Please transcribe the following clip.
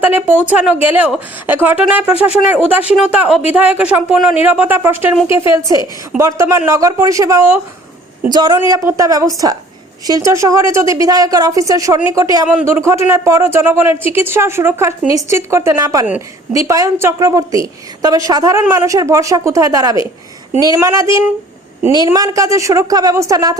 হাসপাতালে পৌঁছানো গেলেও ঘটনায় প্রশাসনের উদাসীনতা ও বিধায়কের সম্পূর্ণ নীরবতা প্রশ্নের মুখে ফেলছে বর্তমান নগর পরিষেবা ও জননিরাপত্তা ব্যবস্থা। শিলচর শহরে যদি বিধায়কের অফিসের সন্নিকটে এমন দুর্ঘটনার পরও জনগণের চিকিৎসা ও সুরক্ষা নিশ্চিত করতে না পারেন দীপায়ন চক্রবর্তী, তবে সাধারণ মানুষের ভরসা কোথায় দাঁড়াবে? নির্মাণাধীন নির্মাণ কাজের সুরক্ষা ব্যবস্থা না।